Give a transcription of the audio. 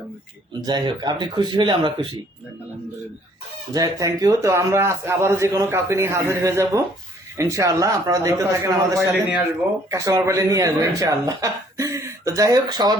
যাই হোক, আপনি খুশি হলে আমরা খুশি। আলহামদুলিল্লাহ। যাই হোক, thank you. তো আমরা আবারও যে কোনো কাউকে নিয়ে হাজির হয়ে যাব ইনশাআল্লাহ। আপনারা দেখতে থাকেন আমাদের সাথে। নিয়ে আসবো। কাস্টমার পেলে নিয়ে আসবো ইনশাআল্লাহ। তো যাই হোক, সবাই।